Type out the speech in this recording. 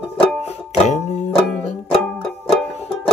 Can't live without you.